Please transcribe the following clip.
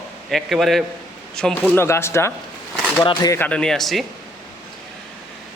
একেবারে সম্পূর্ণ গাছটা গোড়া থেকে কাটে নিয়ে আসছি।